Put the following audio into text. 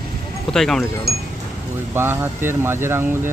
কোথায় কামড়েছে দাদা? ওই বাঁ হাতের মাঝের আঙুলের।